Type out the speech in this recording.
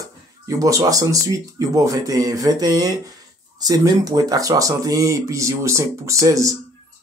Yo ba w 68, yo ba w 21. 21, se menm pwent ak 61 epi 05 pou 16.